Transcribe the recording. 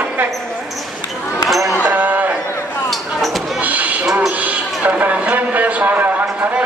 Entre sus pertenecientes o organizadores.